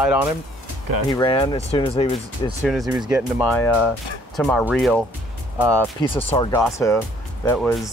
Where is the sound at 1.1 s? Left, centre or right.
Centre.